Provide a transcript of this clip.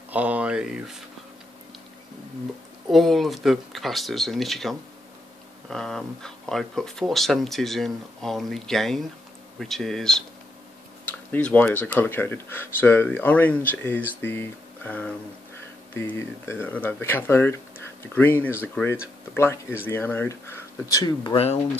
I've all of the capacitors in Nichicon. I put 470s in on the gain, which is, these wires are color coded. So the orange is the cathode, the green is the grid, the black is the anode, the two brown